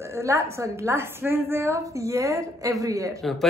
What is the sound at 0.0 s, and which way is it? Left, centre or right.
A woman's voice, centre.